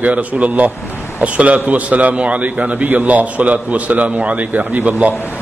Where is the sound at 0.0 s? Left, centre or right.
Right.